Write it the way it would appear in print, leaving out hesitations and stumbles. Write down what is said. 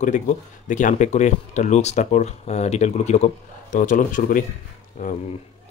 করে দেখব, দেখি আনপ্যাক করে একটা লুকস, তারপর ডিটেলগুলো কীরকম। তো চলুন শুরু করি।